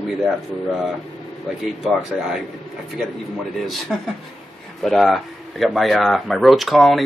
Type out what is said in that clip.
Me that for like $8. I forget even what it is. But I got my roach colony.